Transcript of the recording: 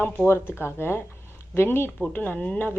போகிறதுக்காக வெந்நீர் போட்டு நல்லா.